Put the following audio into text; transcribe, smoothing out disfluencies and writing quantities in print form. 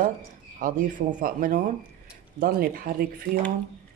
حضيفهم فوق منهم، ضلني بحرك فيهم.